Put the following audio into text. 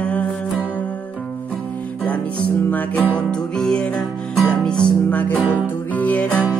La misma que contuviera, la misma que contuviera.